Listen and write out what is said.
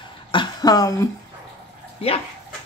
Yeah.